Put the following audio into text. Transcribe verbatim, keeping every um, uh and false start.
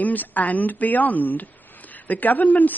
And beyond. The government.